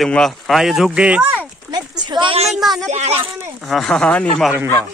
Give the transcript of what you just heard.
दूंगा। हाँ ये झुक गए। मैं हाँ, नहीं मारूंगा।